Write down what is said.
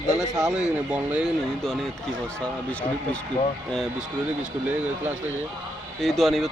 তাহলে চা লই গেনি, বন লই গেনি, দোয়ানি কি হসা, biscuit, biscuit, biscuit অইলে বিস্কুট লই গেনি, ফ্লাস্ক লই গেনি। এই দোয়ানি।